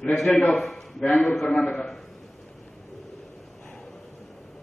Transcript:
Resident of Bangalore, Karnataka.